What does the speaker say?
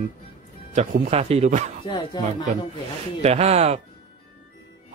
จะคุ้มค่าที่หรือเปล่า ใช่ใช่ บางคน มาต้องเสียค่าที่ แต่ถ้า